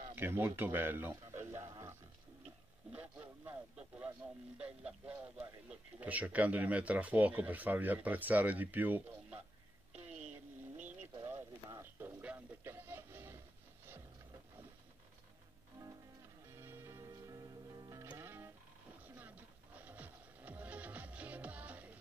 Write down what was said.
Che è molto bello. Sto cercando di mettere a fuoco per farvi apprezzare di più.